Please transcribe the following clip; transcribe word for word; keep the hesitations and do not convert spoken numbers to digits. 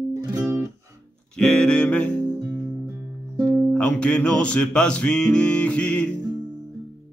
Quiéreme, aunque no sepas fingir.